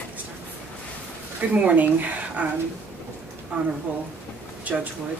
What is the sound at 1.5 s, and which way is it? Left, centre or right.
A woman's voice, right.